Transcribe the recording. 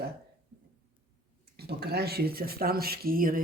Покращується стан шкіри.